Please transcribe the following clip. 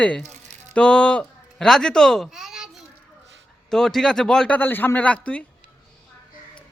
তো রাজি তো? তো ঠিক আছে, বলটা তাহলে সামনে রাখ তুই।